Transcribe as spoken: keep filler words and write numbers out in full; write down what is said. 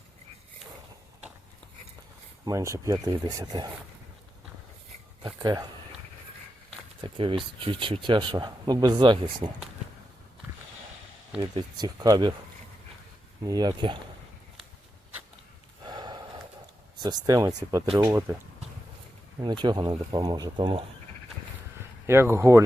Менше п'ятдесяти. Таке, таке відчуття, що, ну, беззахисні від цих кабів ніякі системи, ці патріоти нічого не допоможе. Тому як голі.